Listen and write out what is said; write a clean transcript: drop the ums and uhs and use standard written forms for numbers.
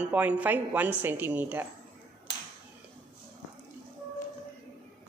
1.5, 1 centimeter.